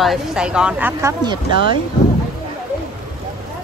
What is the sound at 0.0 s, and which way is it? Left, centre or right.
Speech, centre.